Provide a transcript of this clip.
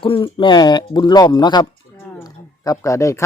คุณแม่บุญล้อมเนาะครับ ครับก็ได้